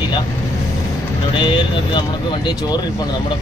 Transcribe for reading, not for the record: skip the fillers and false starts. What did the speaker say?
ഇല്ല. ഇവിടെ നിർത്തി നമ്മൾക്ക് വണ്ടി ചോറ് ഇരിപ്പുണ്ട്. നമ്മുടെ.